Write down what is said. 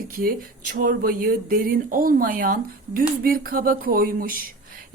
Tilki çorbayı derin olmayan düz bir kaba koymuş.